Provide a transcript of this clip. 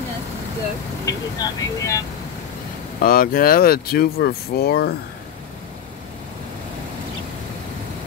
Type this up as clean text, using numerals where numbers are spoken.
Can I have a 2 for 4?